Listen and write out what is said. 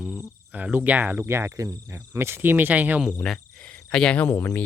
ลูกหญ้าขึ้นนะครับไม่ที่ไม่ใช่แห้วหมูนะ ถ้าหญ้าแห้วหมูมันมี